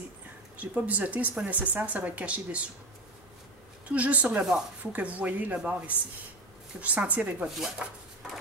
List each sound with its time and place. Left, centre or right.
0.6 s speech: right
3.9 s speech: right
7.4 s speech: centre